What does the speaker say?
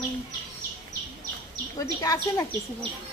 ওদিকে আছে না কিছু?